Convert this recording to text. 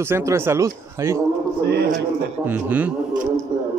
Centro de salud, ahí. Sí, ahí está.